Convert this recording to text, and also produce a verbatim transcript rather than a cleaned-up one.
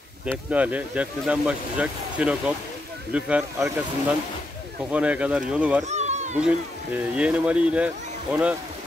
Defne Ali. Defne'den başlayacak. Çinokop, Lüfer, arkasından Kofana'ya kadar yolu var. Bugün e, yeğenim Ali ile ona